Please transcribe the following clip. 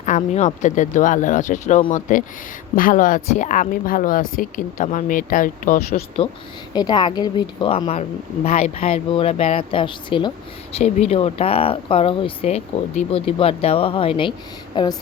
আমিও আপনাদের দোয়া আল্লাহর অশেষ রহমতে ভালো আছি। আমি ভালো আছি, কিন্তু আমার মেয়েটা একটু অসুস্থ। এটা আগের ভিডিও, আমার ভাইয়ের বউরা বেড়াতে আসছিল, সেই ভিডিওটা করা হয়েছে। দিব দিব আর দেওয়া হয় নাই, কারণ।